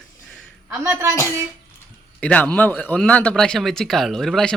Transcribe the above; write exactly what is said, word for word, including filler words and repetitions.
അമ്മ എത്രാമത്തേത്? ഇത് അമ്മ ഒന്നാമത്തെ പ്രാവശ്യം വെച്ചിക്കാളുള്ളൂ, ഒരു പ്രാവശ്യം.